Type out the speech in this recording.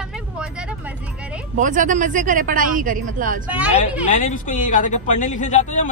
हमने बहुत ज्यादा मजे करे। बहुत ज्यादा मजे करे, पढ़ाई नहीं करी मतलब आज। मैंने भी इसको यही कहा था कि पढ़ने लिखने जाते हो या।